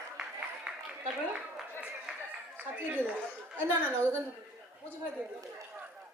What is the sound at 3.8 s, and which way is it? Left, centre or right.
Speech, right.